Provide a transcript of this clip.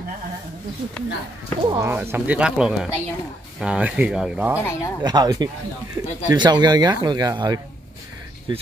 Đó, xong chiếc lắc luôn à. Rồi đó. Cái này nữa. Rồi. Chim sâu ngơ ngác luôn kìa. Ừ.